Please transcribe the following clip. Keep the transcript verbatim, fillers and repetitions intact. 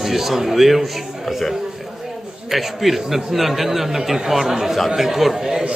Criação de Deus. Pois é. É espírito, não, não, não, não tem forma, não tem corpo.